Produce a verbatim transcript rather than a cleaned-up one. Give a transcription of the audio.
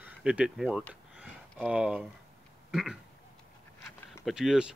It didn't work. Uh, but you just